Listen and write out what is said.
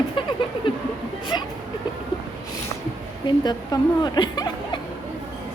Pindot pa more.